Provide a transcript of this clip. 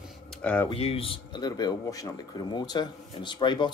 We use a little bit of washing up liquid and water in a spray bottle.